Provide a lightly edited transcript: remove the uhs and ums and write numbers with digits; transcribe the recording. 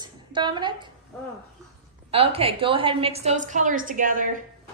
Dominic? Oh. Okay, go ahead and mix those colors together.